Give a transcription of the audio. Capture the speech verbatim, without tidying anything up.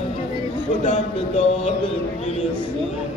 خودم به دادت می‌رسم.